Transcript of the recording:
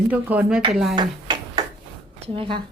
ทุกคนไม่เป็นไร ใช่ไหมคะ?